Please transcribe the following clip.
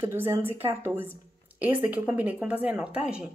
214. Esse daqui eu combinei com o Vasenol, tá, gente?